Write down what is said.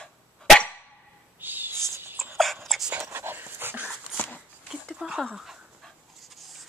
Get the ball.